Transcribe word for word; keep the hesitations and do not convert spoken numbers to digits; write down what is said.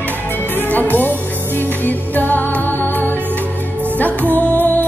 За Бог всім віддасть, за.